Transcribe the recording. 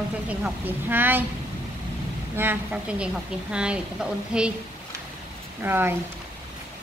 Chương trình học kỳ 2 nha, trong chương trình học kỳ 2 để chúng ta ôn thi. Rồi.